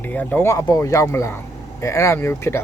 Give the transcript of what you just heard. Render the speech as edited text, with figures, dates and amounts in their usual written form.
လေကလုံးဝအပေါ်ရောက်မလာအဲအဲ့ဒါမျိုးဖြစ်တာ။